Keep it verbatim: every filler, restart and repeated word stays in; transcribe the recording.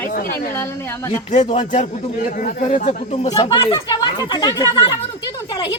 नाही मिळालं नाही आम्हाला. इथले दोन चार कुटुंब, एक रुकऱ्याचं कुटुंब संपले. पासष्ट वर्षाचा डंगरा झाला म्हणून तिथून त्याला.